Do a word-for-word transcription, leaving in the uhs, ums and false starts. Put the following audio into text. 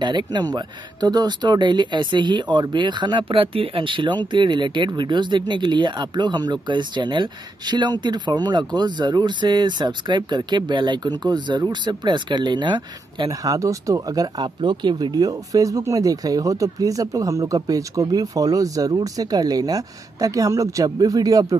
Direct number. तो दोस्तों daily ऐसे ही और भी खानापारा तीर एंड शिलोंग तीर रिलेटेड वीडियोस देखने के लिए आप लोग हम लोग का इस चैनल शिलोंग तीर फार्मूला को ज़रूर से सब्सक्राइब करके बेल आइकन को ज़रूर से प्रेस कर लेना। एंड हाँ दोस्तों, अगर आप लोग ये वीडियो फेसबुक में देख रहे हो तो प्लीज़ आप लोग हम लोग का पेज को भी फॉलो ज़रूर से कर लेना, ताकि हम लोग जब भी वीडियो अपलोड।